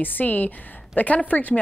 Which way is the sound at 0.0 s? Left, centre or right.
Left.